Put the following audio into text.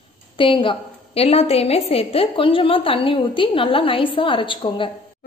தேங்காய் எல்லாத்தையுமே சேர்த்து கொஞ்சமாக தண்ணி ஊற்றி நல்லா நைஸாக அரைச்சிக்கோங்க.